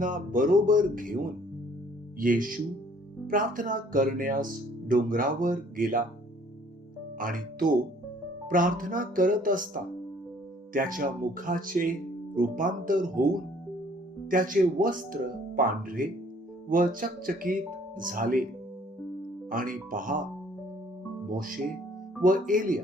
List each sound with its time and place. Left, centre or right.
0.0 s speech: right
7.2 s speech: right
14.3 s speech: right
19.5 s speech: right
21.2 s speech: right